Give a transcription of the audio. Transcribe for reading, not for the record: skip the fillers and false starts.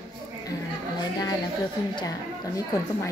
อะไรได้แล้วก็เพิ่งจะตอนนี้คนก็มา